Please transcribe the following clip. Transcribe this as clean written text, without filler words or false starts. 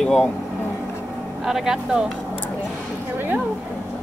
Long. Arigato. Here we go.